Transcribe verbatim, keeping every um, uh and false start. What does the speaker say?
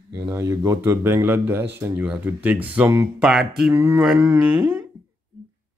You know, you go to Bangladesh and you have to take some party money.